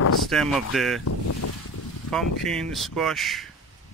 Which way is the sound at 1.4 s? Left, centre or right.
Left.